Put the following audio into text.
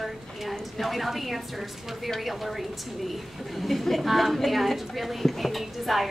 And knowing all the answers were very alluring to me, and really made me desire.